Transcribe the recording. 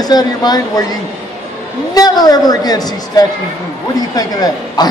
Out of your mind where you never ever again see Statue of Liberty. What do you think of that?